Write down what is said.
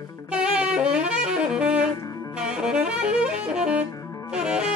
(no speech)